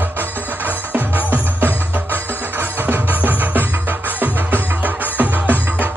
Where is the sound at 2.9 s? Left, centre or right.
Right.